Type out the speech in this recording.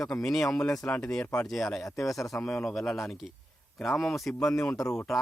ఒక mini ambulance లాంటిది ఏర్పాటు చేయాలి అత్యవసర సమయంలో వెళ్ళడానికి. గ్రామం సిబ్బంది ఉంటారు.